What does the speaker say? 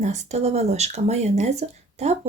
Столова ложка майонезу та